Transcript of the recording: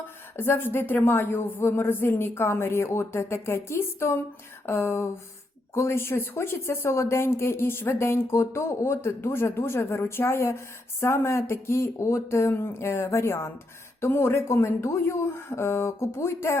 Завжди тримаю в морозильній камері от таке тісто. Коли щось хочеться солоденьке і швиденько, то от дуже-дуже виручає саме такий от варіант. Тому рекомендую, купуйте.